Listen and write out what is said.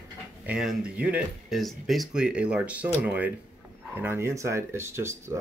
And the unit is basically a large solenoid, and on the inside it's just